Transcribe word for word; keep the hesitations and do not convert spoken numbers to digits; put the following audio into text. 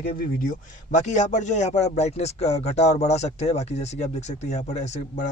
के भी वीडियो। बाकी यहाँ पर जो है यहाँ पर आप ब्राइटनेस घटा और बढ़ा सकते हैं। बाकी जैसे कि आप देख सकते हैं यहाँ पर ऐसे बढ़ा।